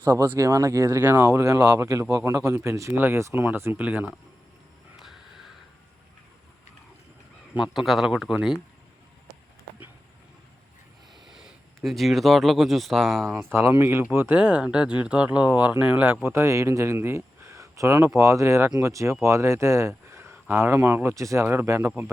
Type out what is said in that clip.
సపోజ్కి ఏమైనా గేదెలు కానీ ఆవులు కానీ లోపలికి వెళ్ళిపోకుండా కొంచెం ఫెన్సింగ్ లాగా వేసుకున్నమాట సింపుల్గా మొత్తం కదలగొట్టుకొని. ఇది జీడి తోటలో కొంచెం స్థలం మిగిలిపోతే, అంటే జీడి తోటలో వరణ ఏం లేకపోతే వేయడం జరిగింది. చూడండి పాదులు ఏ రకంగా వచ్చాయో. పాదులు అయితే ఆల్రెడీ మొలకలు వచ్చేసి ఆల్రెడీ బెండ.